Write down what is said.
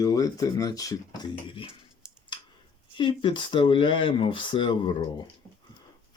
Ділити на 4. І підставляємо все в ро.